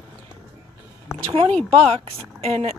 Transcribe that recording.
20 bucks and